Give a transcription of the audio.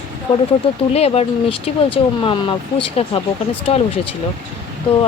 Photo photo তুলে এবার মিষ্টি বলছে ও মাম্মা ফুচকা খাবো, ওখানে স্টল বসেছিল। তো।